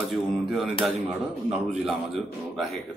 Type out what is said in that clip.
हुनुहुन्थ्यो अनि दार्जिलिङबाट नर्बु जिल्लामा चाहिँ राखेको।